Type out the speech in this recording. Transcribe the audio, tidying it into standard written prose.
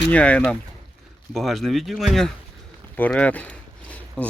Міняє нам багажне відділення. Перед.